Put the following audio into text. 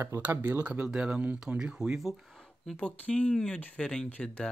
Pelo cabelo, o cabelo dela é num tom de ruivo, um pouquinho diferente da